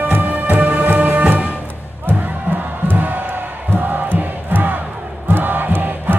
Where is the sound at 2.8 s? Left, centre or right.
Right.